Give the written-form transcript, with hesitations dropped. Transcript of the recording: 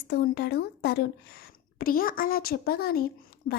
ఉంటాడు తరుణ్. ప్రియా అలా చెప్పగానే.